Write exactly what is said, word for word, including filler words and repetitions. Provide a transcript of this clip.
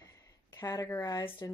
Categorized in